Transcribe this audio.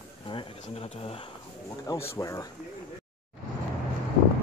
Alright, I guess I'm gonna have to look elsewhere.